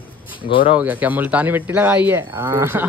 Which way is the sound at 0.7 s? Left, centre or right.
Centre.